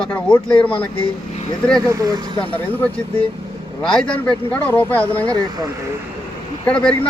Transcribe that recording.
అక్కడ ఓట్లు వేయరు, మనకి వ్యతిరేకత వచ్చింది అంటారు. ఎందుకు వచ్చింది? రాజధాని పెట్టిన కాడ రూపాయి అదనంగా రేట్లు ఉంటాయి. ఇక్కడ పెరిగిన.